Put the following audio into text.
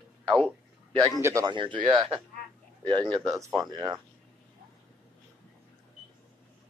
Out? Yeah, I can get that on here too. Yeah. Yeah, I can get that. That's fun. Yeah.